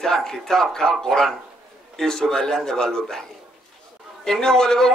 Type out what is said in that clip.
Kitaabkaa qoran ee Somalilandna baa loo baahanyay in nin waliba.